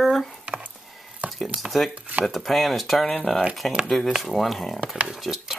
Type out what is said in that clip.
It's getting so thick that the pan is turning, and I can't do this with one hand because it's just